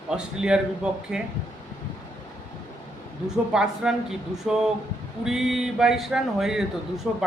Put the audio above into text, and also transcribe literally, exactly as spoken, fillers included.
অস্ট্রেলিয়ার বিপক্ষে। দুশো পাঁচ রান কি দুশো কুড়ি বাইশ রান হয়ে যেত, দুশো।